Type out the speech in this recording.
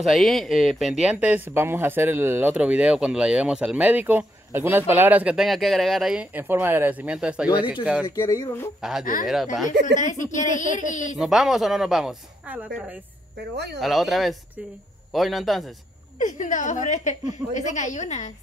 Ahí, pendientes, vamos a hacer el otro video cuando la llevemos al médico. Algunas palabras que tenga que agregar ahí en forma de agradecimiento a esta ayuda. No he dicho si se quiere ir o no. Ah, de veras, va. También preguntarle si quiere ir y... ¿Nos vamos o no nos vamos? A la otra vez. Pero hoy no. ¿A la otra vez? Sí. ¿Hoy no entonces? No, hombre, es en ayunas.